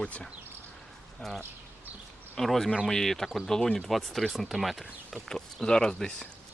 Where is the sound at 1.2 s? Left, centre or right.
Centre.